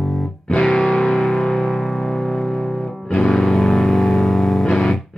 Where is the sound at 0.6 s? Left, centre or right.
Centre.